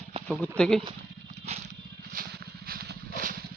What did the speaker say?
পুকুর থেকে।